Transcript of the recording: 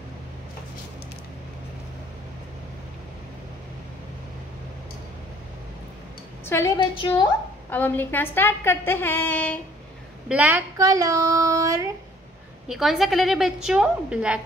चलिए बच्चों, अब हम लिखना स्टार्ट करते हैं। ब्लैक कलर, ये कौन सा कलर है बच्चों? ब्लैक।